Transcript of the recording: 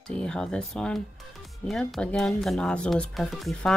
See how this one, yep, again, the nozzle is perfectly fine.